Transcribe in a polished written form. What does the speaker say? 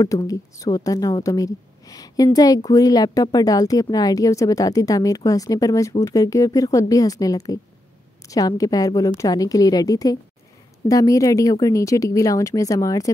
दूंगी, सोता ना हो तो मेरी। हिंजा एक घूरी लैपटॉप पर डालती अपना आइडिया उसे बताती दामीर को हंसने पर मजबूर कर गई और फिर खुद भी हंसने लग गई। शाम के पहर वो लोग जाने के लिए रेडी थे। दामीर रेडी होकर नीचे टीवी लाउंज में ज़मार से।